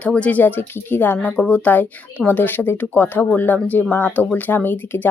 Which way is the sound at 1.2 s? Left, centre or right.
Centre.